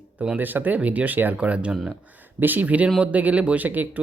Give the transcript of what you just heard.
তোমাদের সাথে video share করার জন্য। বেশি ভিড়ের মধ্যে গেলে বৈশাখে একটু।